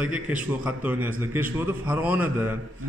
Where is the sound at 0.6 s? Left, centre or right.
Centre.